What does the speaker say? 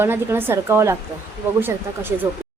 तिकडं सरकावं लागतं. बघू शकता कसे झोप.